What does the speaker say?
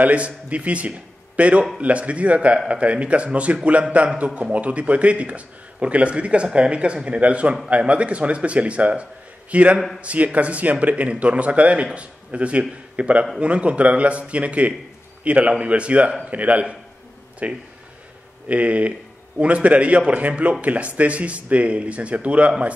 Es difícil, pero las críticas académicas no circulan tanto como otro tipo de críticas, porque las críticas académicas en general son, además de que son especializadas, giran casi siempre en entornos académicos. Es decir, que para uno encontrarlas tiene que ir a la universidad en general, ¿sí? Uno esperaría, por ejemplo, que las tesis de licenciatura, maestría,